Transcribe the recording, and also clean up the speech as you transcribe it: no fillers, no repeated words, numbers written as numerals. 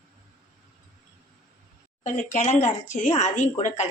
இப்போ இந்த கிழங்கு அரைச்சதையும் அதையும் கூட.